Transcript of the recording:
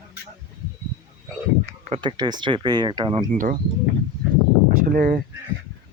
প্রত্যেকটা স্টেপেই একটা আনন্দ। আসলে।